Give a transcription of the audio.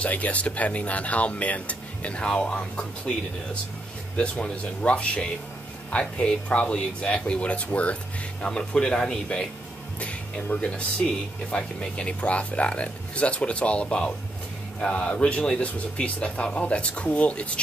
I guess, depending on how mint and how complete it is. This one is in rough shape. I paid probably exactly what it's worth. Now I'm going to put it on eBay, and we're going to see if I can make any profit on it, because that's what it's all about. Originally, this was a piece that I thought, oh, that's cool, it's